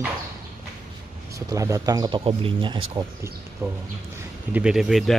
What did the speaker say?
Setelah datang ke toko belinya es kopi gitu. Jadi beda-beda.